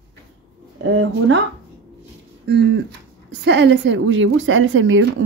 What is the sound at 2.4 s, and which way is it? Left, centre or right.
A woman's voice, right.